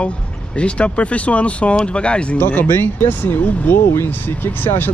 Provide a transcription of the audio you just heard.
A gente tá aperfeiçoando o som devagarzinho, né? Toca bem? E assim, o Gol em si, o que que você acha?